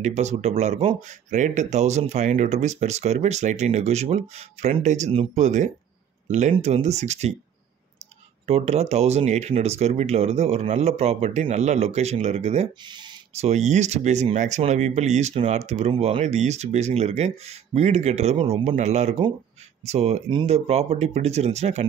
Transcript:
கண்டிப்பாக சூட்டபுளாக இருக்கும். Rate ₹1500 per square feet, slightly negotiable. Frontage 30, length வந்து 60, டோட்டலாக 1800 ஸ்கொயர் ஃபீட்டில் வருது. ஒரு நல்ல ப்ராப்பர்ட்டி, நல்ல லொக்கேஷனில் இருக்குது. So east facing, maximum people east north விரும்புவாங்க. இது ஈஸ்ட் பேசிங்கில் இருக்குது. வீடு கட்டுறதுக்கும் ரொம்ப நல்லாயிருக்கும். ஸோ இந்த ப்ராப்பர்ட்டி பிடிச்சிருந்துச்சுன்னா.